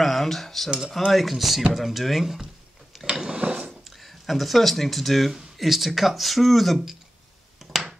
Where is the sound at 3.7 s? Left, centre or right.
Centre.